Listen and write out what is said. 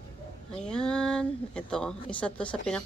Ayan. Ito, isa to sa pinaka